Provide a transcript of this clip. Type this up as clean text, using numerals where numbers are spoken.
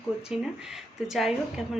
করছি না। তো যাই হোক, কেমন।